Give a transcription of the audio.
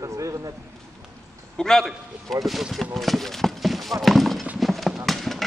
Das wäre nett. Guck. Jetzt 2 bis 0 wieder.